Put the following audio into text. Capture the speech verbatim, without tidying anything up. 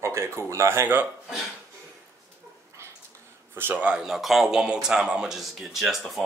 Okay, cool. Now hang up. For sure. All right, now call one more time. I'ma just get just the phone.